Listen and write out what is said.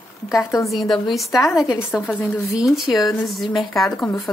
Um cartãozinho da Blue Star, né, que eles estão fazendo 20 anos de mercado, como eu falei.